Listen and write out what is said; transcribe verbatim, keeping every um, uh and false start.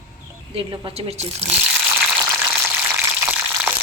దీంట్లో పచ్చిమిర్చి వేసుకుందాం.